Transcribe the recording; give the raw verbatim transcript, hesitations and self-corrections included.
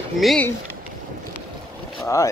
Me. All right.